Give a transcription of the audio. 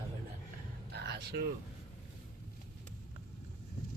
Benar. Asu.